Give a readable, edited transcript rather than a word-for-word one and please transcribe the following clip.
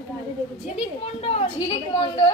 Jhilik Mondal. Jhilik Mondal.